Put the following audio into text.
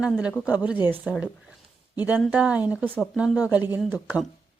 నందులకు కబురు చేస్తాడు. ఇదంతా ఆయనకు స్వప్నంలో కలిగిన దుఃఖం.